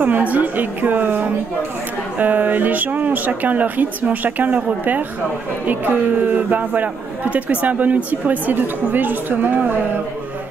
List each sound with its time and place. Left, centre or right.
0.0 s a man's voice: right
6.2 s a man's voice: right